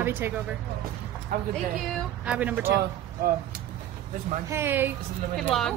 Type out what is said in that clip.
Abby, take over. Have a good day. Thank you. Abby number 2. This is mine. Hey. This is Hey, vlog.